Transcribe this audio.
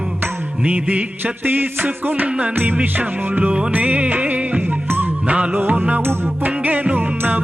నీ దీక్ష తీసుకున్న నిమిషములోనే నాలోన ఉప్పొంగెను.